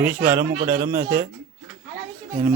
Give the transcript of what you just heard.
વિશ્વા રમકડા રમે છે. એને.